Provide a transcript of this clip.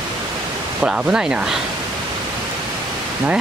これ危ないな。